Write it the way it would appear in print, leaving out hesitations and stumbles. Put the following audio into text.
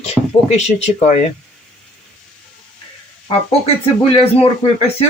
Поки що чекає. А поки цибуля з морквою.